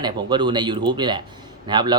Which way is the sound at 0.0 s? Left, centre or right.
Centre.